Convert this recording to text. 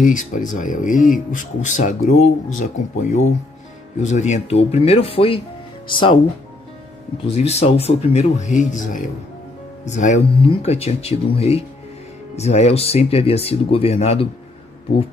Reis para Israel. Ele os consagrou, os acompanhou e os orientou. O primeiro foi Saul. Inclusive, Saul foi o primeiro rei de Israel. Israel nunca tinha tido um rei. Israel sempre havia sido governado por